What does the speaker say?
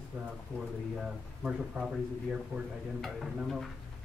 For the commercial properties at the airport identified in the memo.